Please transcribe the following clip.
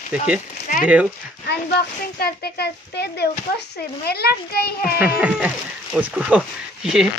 देखिए देव अनबॉक्सिंग करते करते देव को सिर में लग गई है। उसको ये।